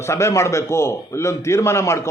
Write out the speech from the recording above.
ಸಭೆ ಮಾಡಬೇಕು, ಇಲ್ಲೊಂದು ತೀರ್ಮಾನ ಮಾಡ್ಕೊ.